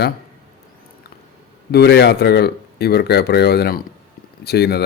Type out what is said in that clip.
ദൂരയാത്രകൾ ഇവർക്ക് പ്രയോജനം ചെയ്യുന്നത്.